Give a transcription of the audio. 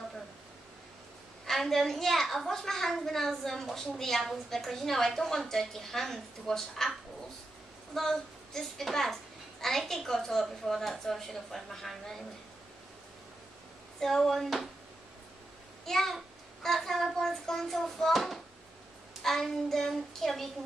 And yeah, I've washed my hands when I was washing the apples because, you know, I don't want dirty hands to wash apples. That'll just be bad. And I did go to toilet before that, so I should have washed my hands anyway. So, yeah, that's how my pot's going so far. And Caleb, you can